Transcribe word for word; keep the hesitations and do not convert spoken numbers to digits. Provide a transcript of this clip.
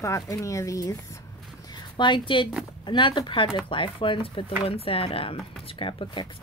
Bought any of these. Well, I did, not the Project Life ones, but the ones at um, Scrapbook Expo.